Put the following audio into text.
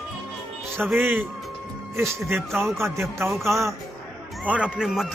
सभी इष्ट देवताओं का और अपने।